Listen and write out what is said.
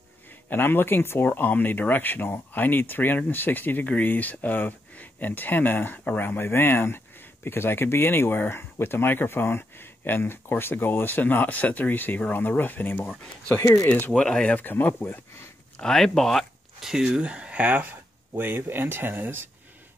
And I'm looking for omnidirectional. I need 360 degrees of antenna around my van because I could be anywhere with the microphone. And of course the goal is to not set the receiver on the roof anymore. So here is what I have come up with. I bought two half wave antennas.